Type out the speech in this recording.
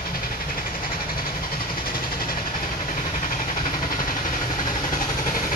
(no speech)